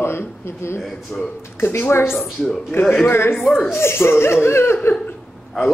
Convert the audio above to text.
And so could be worse. Could be worse. It could be worse. So it's like, I